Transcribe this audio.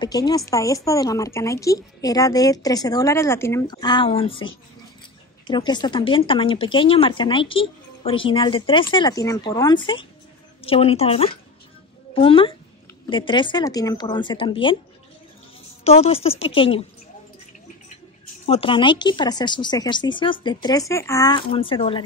Pequeño está esta de la marca Nike. Era de 13 dólares, la tienen a 11. Creo que esta también, tamaño pequeño, marca Nike. Original de 13, la tienen por 11. Qué bonita, ¿verdad? Puma de 13, la tienen por 11 también. Todo esto es pequeño. Otra Nike para hacer sus ejercicios de 13 a 11 dólares.